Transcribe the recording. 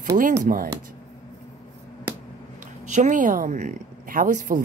Falene's mind. Show me, how is Falene